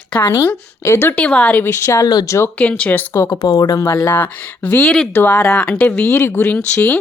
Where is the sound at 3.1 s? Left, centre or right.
Left.